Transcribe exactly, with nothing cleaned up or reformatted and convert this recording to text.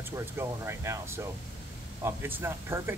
That's where it's going right now. So um, it's not perfect.